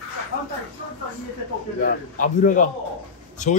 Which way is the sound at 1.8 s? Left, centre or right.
Left.